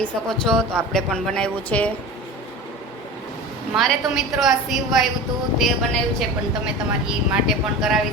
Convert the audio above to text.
શકો છો. તો આપણે પણ બનાવ્યું છે. મારે તો મિત્રો આ સીવવા આવ્યું હતું તે બનાવ્યું છે, પણ તમે તમારી માટે પણ કરાવી.